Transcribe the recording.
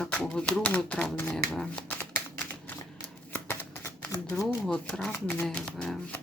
Такого друготравневе. Друготравневе.